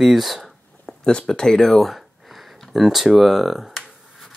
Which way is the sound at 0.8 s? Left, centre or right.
Centre.